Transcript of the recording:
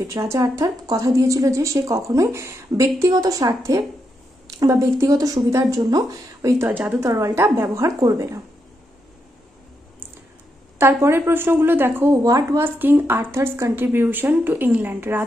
রাজা আর্থার কথা দিয়েছিল যে সে কখনোই ব্যক্তিগত স্বার্থে বা ব্যক্তিগত সুবিধার জন্য ওই জাদু তরোয়ালটা ব্যবহার করবে না। তারপরের প্রশ্নগুলো দেখো, What was King Arthur's contribution to England?